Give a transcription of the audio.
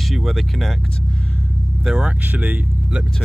Where they connect, they're actually, let me turn